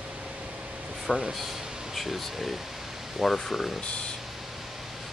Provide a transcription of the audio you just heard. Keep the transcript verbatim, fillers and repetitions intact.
The furnace, which is a water furnace.